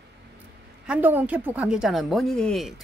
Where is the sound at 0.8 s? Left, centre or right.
Centre.